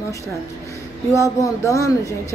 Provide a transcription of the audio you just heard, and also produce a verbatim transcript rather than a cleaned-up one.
Maus tratos. E o abandono, gente,